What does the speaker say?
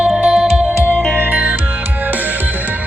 (no speech)